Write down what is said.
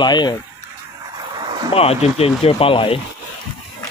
ไหลเนี่ย บ้าจริงๆเจอปลาไหล